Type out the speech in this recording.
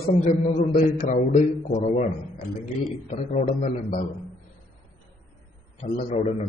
ദിവസം ചെന്നതുകൊണ്ട് ക്രൗഡ് കുറവാണ്, അല്ലെങ്കിൽ ഇത്ര ക്രൗഡൊന്നല്ല ഉണ്ടാകും. നല്ല ക്രൗഡ് തന്നെ.